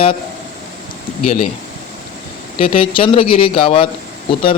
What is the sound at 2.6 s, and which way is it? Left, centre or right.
Speech, left.